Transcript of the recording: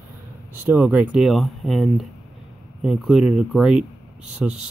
Still a great deal, and it included a great